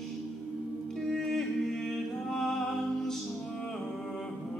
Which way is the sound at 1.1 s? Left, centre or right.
Centre.